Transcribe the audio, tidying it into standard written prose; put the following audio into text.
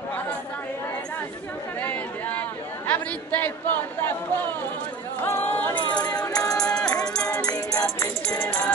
Aprite il portafoglio.